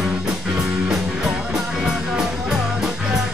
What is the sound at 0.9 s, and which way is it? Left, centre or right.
Music, centre.